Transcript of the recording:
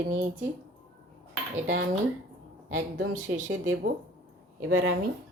নিয়েছি, এটা আমি একদম শেষে দেব। এবার আমি